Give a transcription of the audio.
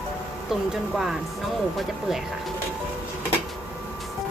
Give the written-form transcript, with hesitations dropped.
ตุ๋นจนกว่าน้องหมูเขาจะเปื่อยค่ะ